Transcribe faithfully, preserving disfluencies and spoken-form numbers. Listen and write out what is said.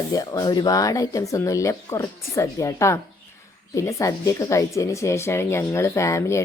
ഒരുപാട് ഐറ്റംസ് ഒന്നുമില്ല, കുറച്ച് സദ്യ കേട്ടോ. പിന്നെ സദ്യയൊക്കെ കഴിച്ചതിന് ശേഷമാണ് ഞങ്ങൾ ഫാമിലി.